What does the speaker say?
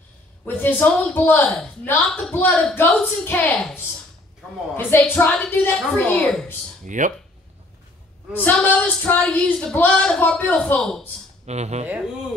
With his own blood, not the blood of goats and calves. Come on. Because they tried to do that for years. Yep. Some of us try to use the blood of our billfolds. Mm-hmm.